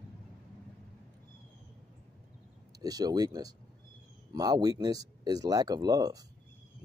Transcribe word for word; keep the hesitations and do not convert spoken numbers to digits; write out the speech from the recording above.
It's your weakness. My weakness is lack of love.